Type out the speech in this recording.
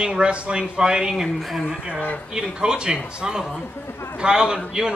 Wrestling, fighting, and even coaching, some of them. Kyle, you and